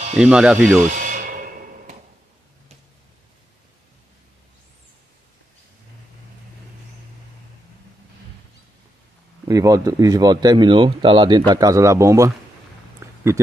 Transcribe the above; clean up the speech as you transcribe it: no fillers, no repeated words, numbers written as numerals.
E maravilhoso. O Ivaldo terminou, tá lá dentro da casa da bomba. E tem